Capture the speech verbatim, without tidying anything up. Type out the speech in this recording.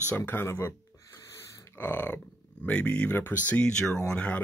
Some kind of a, uh, maybe even a procedure on how to.